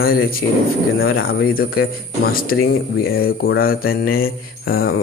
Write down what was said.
ലഭിക്കുന്നവർ അവരിതൊക്കെ mustering കൂടാതെ തന്നെ.